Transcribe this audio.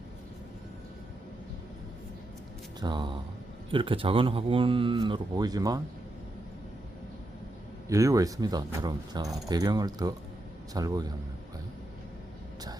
자, 이렇게 작은 화분으로 보이지만 여유가 있습니다, 나름. 자, 배경을 더 잘 보게 한번 해볼까요? 자,